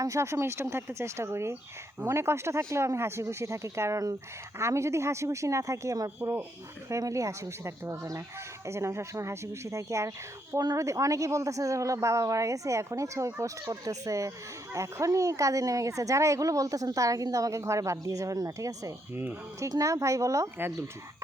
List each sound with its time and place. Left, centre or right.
0.0 s speech: right
19.1 s speech: right
19.8 s speech: right